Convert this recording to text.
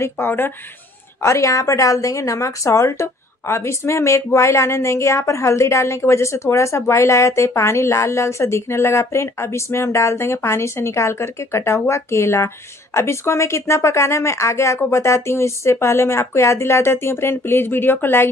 Powder और यहाँ पर डाल देंगे नमक, सॉल्ट। अब इसमें हम एक बॉयल आने देंगे। यहाँ पर हल्दी डालने की वजह से थोड़ा सा बॉयल आया तो पानी लाल लाल सा दिखने लगा फ्रेंड। अब इसमें हम डाल देंगे पानी से निकाल करके कटा हुआ केला। अब इसको हमें कितना पकाना है मैं आगे आपको बताती हूँ। इससे पहले मैं आपको याद दिला देती हूँ friend, please video को लाइक।